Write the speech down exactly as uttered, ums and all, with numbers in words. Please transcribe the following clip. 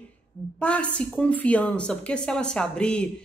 Passe confiança, porque se ela se abrir,